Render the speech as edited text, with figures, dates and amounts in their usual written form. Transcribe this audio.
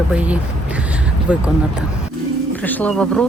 Треба її виконати. Прийшла в Аврору.